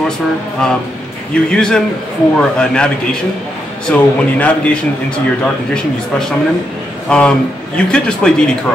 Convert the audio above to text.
Sorcerer. You use him for navigation. So when you navigation into your Dark Magician, you special summon him. You could just play DD Crow.